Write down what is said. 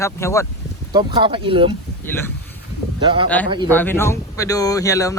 ครับเฮียอ้วน ต้มข้าวให้อีเหลิม อีเหลิม เดี๋ยวเอาให้อีเหลิม พาพี่น้องไปดูเฮียเลิม